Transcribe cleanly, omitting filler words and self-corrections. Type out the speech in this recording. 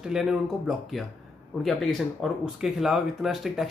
ने उनको ब्लॉक किया उनकी एप्लीकेशन, और उसके खिलाफ इतना स्ट्रिक्ट।